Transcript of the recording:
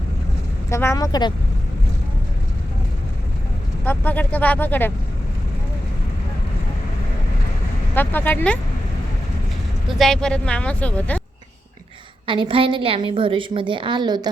का मामाकडं? पप्पाकडं का बाबाकडं? पप्पाकडं ना? तू जाय परत मामासोबत हं? आणि फायनली आम्ही भरूचमध्ये आलो. तर.